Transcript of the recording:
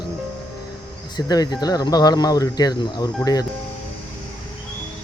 சித்த வைத்தியத்தில் ரொம்ப காலமாக அவர்கிட்டே இருந்தோம், அவர் கூடயே.